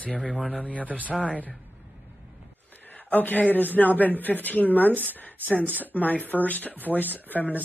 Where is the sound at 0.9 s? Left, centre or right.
Right.